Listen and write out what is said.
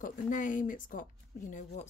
Got the name, it's got, you know, what